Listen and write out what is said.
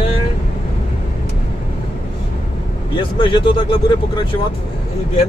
Věřme, že to takhle bude pokračovat i během.